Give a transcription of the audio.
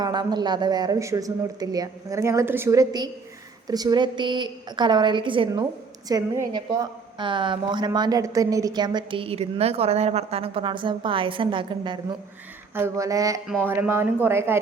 കാണാമെന്നല്ലാതെ വേറെ വിഷ്വൽസൊന്നും എടുത്തില്ല. അങ്ങനെ ഞങ്ങൾ തൃശ്ശൂരെത്തി കലവറയിലേക്ക് ചെന്നു. ചെന്ന് കഴിഞ്ഞപ്പോൾ മോഹനമ്മാവന്റെ അടുത്ത് തന്നെ ഇരിക്കാൻ പറ്റി. ഇരുന്ന് കുറേ നേരം വർത്തമാനമൊക്കെ പറഞ്ഞു. അവിടെ ചെന്നപ്പോൾ പായസം ഉണ്ടാക്കുന്നുണ്ടായിരുന്നു. അതുപോലെ മോഹനമ്മാവനും കുറേ.